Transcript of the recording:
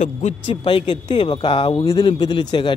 గుచ్చి పైకెత్తి ఒక విధులు బిదిలిచ్చే.